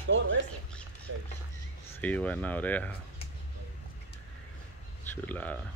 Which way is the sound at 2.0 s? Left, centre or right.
Centre.